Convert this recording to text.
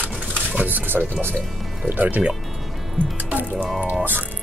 味付けされてますね。これ食べてみよう。いただきます。